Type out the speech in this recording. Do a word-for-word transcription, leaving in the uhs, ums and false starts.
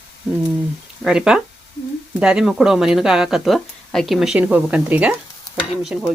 ಹ್ಞೂ ಅರಿಪ ದಾದಿ ಮಕ್ಕಳು ನಿನಗೆ ಆಗಾಕತ್ವ. ಅಕ್ಕಿ ಮಷಿನ್ಗೆ ಹೋಗ್ಬೇಕಂತ್ರಿ ಈಗ. ಅಕ್ಕಿ ಮಷಿನ್ಗೆ ಹೋಗಿ.